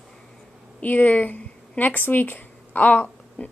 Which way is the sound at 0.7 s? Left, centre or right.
Left.